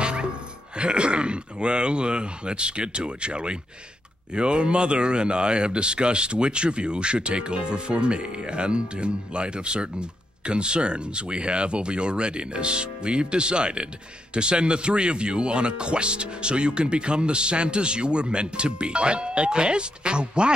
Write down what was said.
Well, let's get to it, shall we? Your mother and I have discussed which of you should take over for me, and in light of certain concerns we have over your readiness, we've decided to send the three of you on a quest so you can become the Santas you were meant to be. What? A quest? For what?